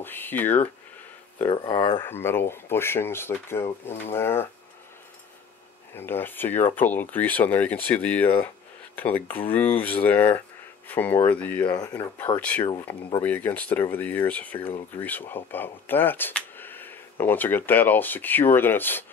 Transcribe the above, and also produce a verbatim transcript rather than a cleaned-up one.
Here there are metal bushings that go in there, and I figure I'll put a little grease on there. You can see the uh, kind of the grooves there from where the uh, inner parts here have been rubbing against it over the years. I figure a little grease will help out with that. And once I get that all secure, then it's